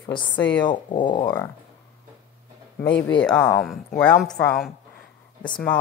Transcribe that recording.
For sale, or maybe where I'm from, the small.